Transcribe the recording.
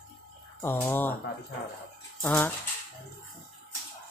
อ๋อ ร้านป้าพิชาติครับ อ่าฮะ